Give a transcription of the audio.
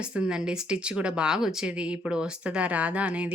వస్తుందండి. స్టిచ్ కూడా బాగొచ్చేది. ఇప్పుడు వస్తదా? రాదా? అనేది.